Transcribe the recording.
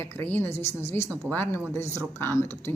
країни, звісно, повернемо десь з роками. Тобто.